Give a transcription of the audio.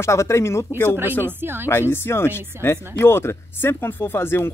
Postava 3 minutos porque o meu celular para iniciante, né? E outra, sempre quando for fazer um